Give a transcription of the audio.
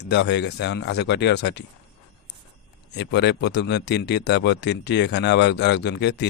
দেওয়া হয়ে গেছে। এখন আছে কয়টি? আর 6টি। এরপরে প্রথম 3টি, তারপর 3টি, এখানে আবার আরেকজনকে 3।